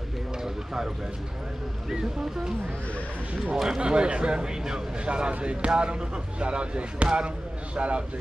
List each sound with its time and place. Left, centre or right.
0.4 s a sound: centre
1.9 s speech: centre
3.6 s speech: centre